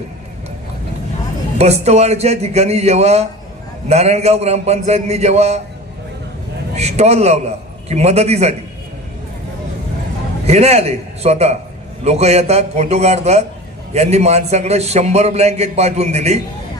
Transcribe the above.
बस्तवाडच्या ठिकाणी जेव्हा नारायणगाव ग्रामपंचायतनी जेव्हा स्टॉल लावला की मदतीसाठी, हे नाही आले स्वतः, लोक येतात, फोटो काढतात. यांनी माणसाकडे 100 ब्लँकेट पाठवून दिली.